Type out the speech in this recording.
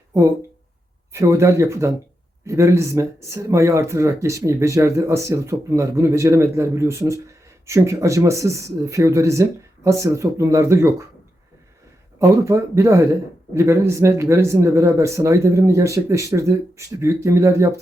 O feodal yapıdan liberalizme sermaye artırarak geçmeyi becerdi. Asyalı toplumlar bunu beceremediler biliyorsunuz. Çünkü acımasız feodalizm Asyalı toplumlarda yok. Avrupa bilahare liberalizmle beraber sanayi devrimini gerçekleştirdi. İşte büyük gemiler yaptı.